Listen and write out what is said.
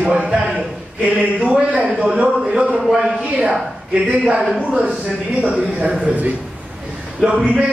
Igualitario, que le duela el dolor del otro, cualquiera que tenga alguno de sus sentimientos tiene que estar enfrente. Lo primero.